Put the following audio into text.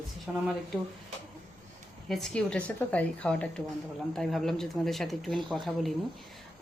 সোনামার একটু হেঁচকি উঠেছে তো, তাই খাওয়াটা একটু বন্ধ করলাম। তাই ভাবলাম যে তোমাদের সাথে একটুখানি কথা বলিনি।